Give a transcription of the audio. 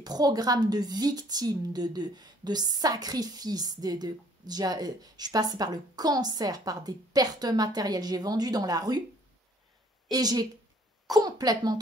Programmes de victimes, de sacrifices, je suis passée par le cancer, par des pertes matérielles. J'ai vendu dans la rue et j'ai complètement